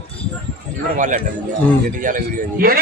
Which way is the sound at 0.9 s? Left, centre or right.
Right.